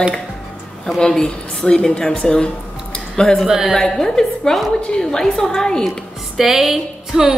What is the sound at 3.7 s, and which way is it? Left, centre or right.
A woman's voice, centre.